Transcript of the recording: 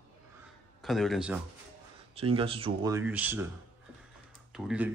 看的有点像。这应该是主卧的浴室，独立的。